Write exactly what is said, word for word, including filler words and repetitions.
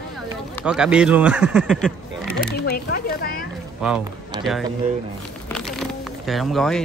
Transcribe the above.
Có cả pin luôn. Chị Nguyệt có chưa ta? Wow, à, chơi chơi đóng gói.